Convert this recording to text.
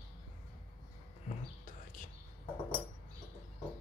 Вот так.